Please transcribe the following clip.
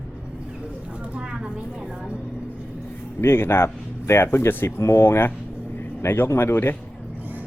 เอาผ้ามาไหมเนี่ยร้อน นี่ขนาดแดดเพิ่งจะ10 โมงนะ ไหนยกมาดูดิ